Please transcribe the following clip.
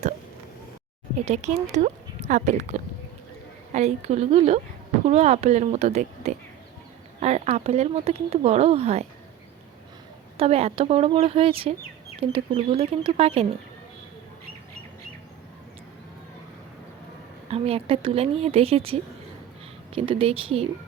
এটা কিন্তু আপেল কুল, আর এই কুলগুলো পুরো আপেলের মতো দেখতে, আর আপেলের মতো কিন্তু বড়ও হয়। তবে এত বড় বড় হয়েছে, কিন্তু কুলগুলো কিন্তু পাকেনি। আমি একটা তুলে নিয়ে দেখেছি, কিন্তু দেখি।